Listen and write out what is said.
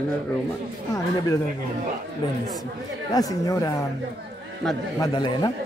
A Roma. Ah, quindi abitate a Roma. Benissimo. La signora Maddalena.